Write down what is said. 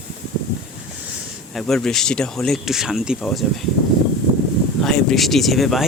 একবার বৃষ্টিটা হলে একটু শান্তি পাওয়া যাবে। আয় বৃষ্টি ঝেপে বাই।